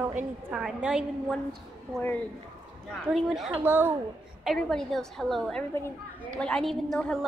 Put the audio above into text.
Anytime. Not even one word. Not even hello. Everybody knows hello. Everybody, like, I didn't even know hello.